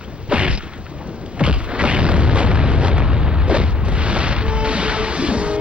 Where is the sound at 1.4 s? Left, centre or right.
Right.